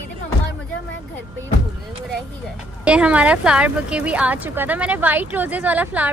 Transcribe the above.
मम्मा और मुझे, मैं घर पे ही भूल गई, वो रह ही गए। ये हमारा फ्लावर बुके भी आ चुका था। मैंने वाइट रोजेज वाला फ्लावर।